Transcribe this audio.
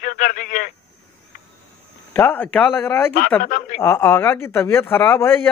कर दीजिए। क्या क्या लग रहा है कि आगा की तबीयत खराब है या?